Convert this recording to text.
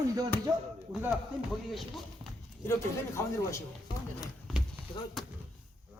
리더가 되죠? 우리가 선생님 거기 계시고 이렇게 선생님 가운데로 가시고. 그래서.